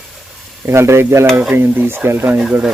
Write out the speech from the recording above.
ఇక రేగ్గాల తీసుకెళ్ళటం ఇవి కూడా.